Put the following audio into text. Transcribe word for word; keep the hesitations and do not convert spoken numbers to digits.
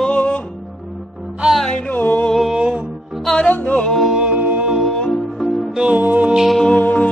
I know, I don't know, no.